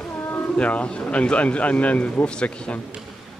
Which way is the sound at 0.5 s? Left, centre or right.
Left.